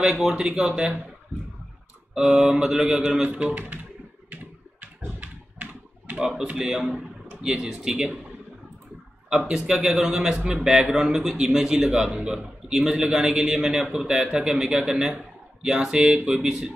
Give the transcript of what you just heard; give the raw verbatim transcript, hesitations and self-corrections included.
एक और तरीका होता है, आ, मतलब कि अगर मैं इसको वापस ले आऊँ ये चीज़, ठीक है। अब इसका क्या करूँगा मैं, इसमें बैकग्राउंड में कोई इमेज ही लगा दूंगा। तो इमेज लगाने के लिए मैंने आपको बताया था कि हमें क्या करना है, यहाँ से कोई भी।